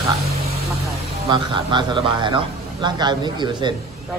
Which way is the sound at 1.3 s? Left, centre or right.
Centre.